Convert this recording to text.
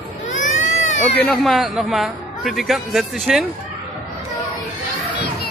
Okay, nochmal, nochmal. Pretty, komm, setz dich hin.